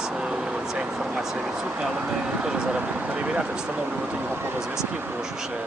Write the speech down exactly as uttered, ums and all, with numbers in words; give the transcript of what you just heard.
Ця інформація відсутня, але ми теж зараз будемо перевіряти, встановлювати його коло зв'язків, тому що ще.